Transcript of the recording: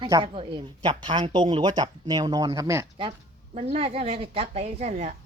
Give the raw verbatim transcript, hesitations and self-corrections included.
ให้จับเอาเอง จับทางตรงหรือว่าจับแนวนอนครับแม่ จับมันมาจังไรก็จับไปจังซั่นแหละ